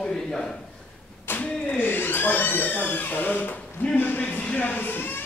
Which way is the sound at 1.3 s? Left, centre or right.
Left.